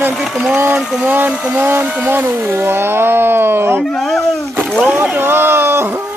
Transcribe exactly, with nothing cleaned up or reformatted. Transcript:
Come on, come on, come on, come on. Wow. Oh no.